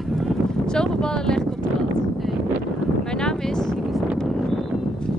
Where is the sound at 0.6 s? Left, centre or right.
Centre.